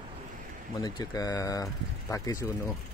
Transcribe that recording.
Menuju ke Takisuno.